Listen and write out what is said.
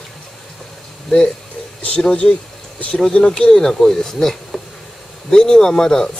で、白地の綺麗な鯉ですね。紅はまだ。